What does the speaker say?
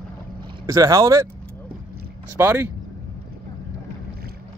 Is it a halibut? Nope. Spotty?